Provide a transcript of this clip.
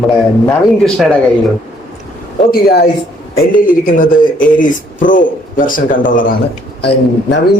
നമ്മുടെ നവീൻ കൃഷ്ണയുടെ കയ്യിലുണ്ട്. ഓക്കെ ഗായ്സ്, എന്റെ കയ്യിലിരിക്കുന്നത് Aries pro version കൺട്രോളറാണ്. And Naveen.